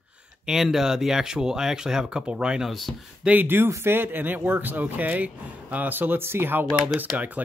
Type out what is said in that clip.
And I actually have a couple Rhinos. They do fit and it works okay. So let's see how well this guy clicks.